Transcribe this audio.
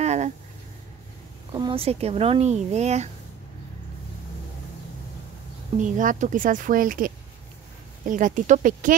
Cómo se quebró, ni idea. Mi gato quizás fue el gatito pequeño.